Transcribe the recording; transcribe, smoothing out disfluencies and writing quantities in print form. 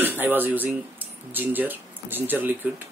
I was using ginger liquid.